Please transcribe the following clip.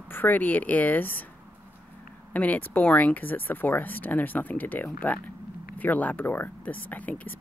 Pretty it is. I mean, it's boring because it's the forest and there's nothing to do, but if you're a Labrador, this I think is